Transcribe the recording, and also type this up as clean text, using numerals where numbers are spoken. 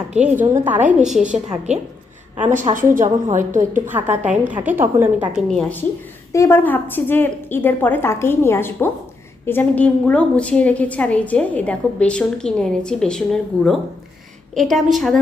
থাকে, এই জন্য তারাই বেশি এসে থাকে। আর আমার শাশুড়ি যখন হয়তো একটু ফাঁকা টাইম থাকে তখন আমি তাকে নিয়ে আসি। তো এবার ভাবছি যে ঈদের পরে তাকেই নিয়ে আসবো। এই যে আমি ডিমগুলোও গুছিয়ে রেখেছি। আর এই যে এই দেখো বেসন কিনে এনেছি, বেসনের গুঁড়ো। এটা আমি সাধারণত